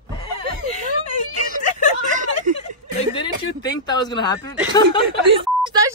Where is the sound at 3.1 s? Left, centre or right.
Centre.